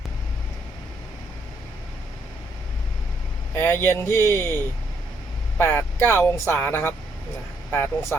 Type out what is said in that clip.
แอร์เย็นที่ 8-9 องศานะครับ8 องศา